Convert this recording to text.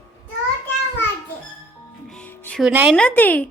সোনাই নদী।